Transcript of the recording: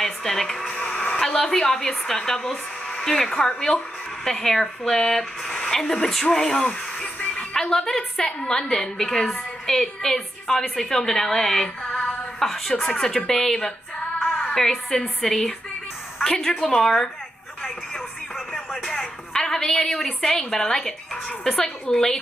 Aesthetic. I love the obvious stunt doubles doing a cartwheel, the hair flip, and the betrayal. I love that it's set in London because it is obviously filmed in LA. Oh, she looks like such a babe. Very Sin City. Kendrick Lamar. I don't have any idea what he's saying, but I like it. This like